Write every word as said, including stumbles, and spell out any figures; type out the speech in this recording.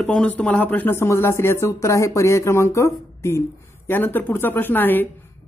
पाहूनच तुम्हाला हा प्रश्न समजला असेल. याचं उत्तर आहे पर्याय क्रमांक तीन. यानंतर पुढचा प्रश्न आहे.